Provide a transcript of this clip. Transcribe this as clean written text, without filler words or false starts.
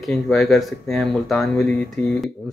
के एंजॉय कर सकते हैं। मुल्तान वाली थी।